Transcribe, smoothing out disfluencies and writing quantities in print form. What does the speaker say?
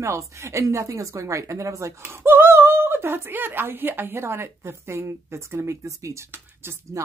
Mills, and nothing is going right. And then I was like, whoa, that's it. I hit on it. The thing that's going to make this beach just not.